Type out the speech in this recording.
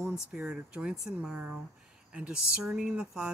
And spirit, of joints and marrow, and discerning the thoughts.